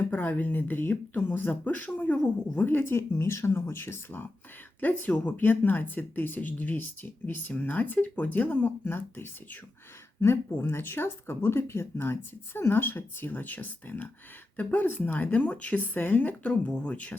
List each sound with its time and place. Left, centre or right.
0.0 s speech: left